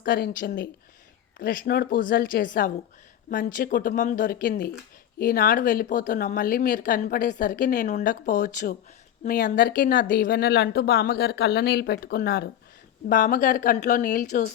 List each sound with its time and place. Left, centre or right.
0.0 s speech: left